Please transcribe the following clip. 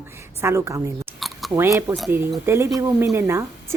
စားလို့ကောင်းတယ်နော်။ဝမ်းရဲ့ post လေးတွေကိုတဲလေးပေးဖို့မင်းနဲ့နော်။